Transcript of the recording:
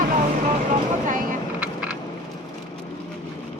เราเข้าใจไง